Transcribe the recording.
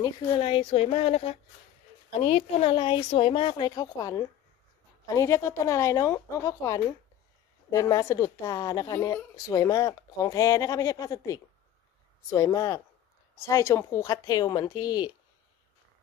นี่คืออะไรสวยมากนะคะ อันนี้ต้นอะไรสวยมากเลยข้าวขวัญ อันนี้เรียกว่าต้นอะไรน้องน้องข้าวขวัญ เดินมาสะดุดตานะคะ เนี่ยสวยมากของแท้นะคะ ไม่ใช่พลาสติก สวยมาก ใช่ชมพูคัตเทลเหมือนที่